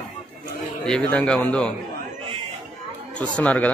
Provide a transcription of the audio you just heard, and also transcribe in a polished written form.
ఏ విధంగా ఉందో చూస్తున్నారు కదా.